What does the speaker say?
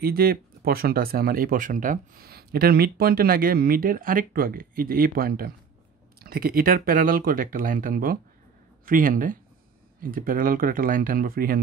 এই যে পোর্শনটা আছে আমার, এই পোর্শনটা, এটার মিড পয়েন্টের আগে, মিডের আরেকটু আগে, এই যে এই পয়েন্টটা থেকে এটার প্যারালাল করে একটা লাইন টানবো ফ্রি হ্যান্ডে। এই যে প্যারালাল করে একটা লাইন টানবো ফ্রি হ্যান্ডে।